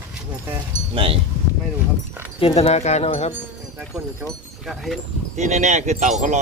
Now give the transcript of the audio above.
แต่ ไหน ไม่รู้ครับ จินตนาการเอาครับ แต่คนเขาก็เห็น ที่แน่ๆคือเต่าเขาลอย